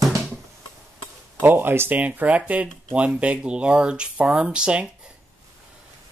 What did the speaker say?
Oh, I stand corrected. One big large farm sink.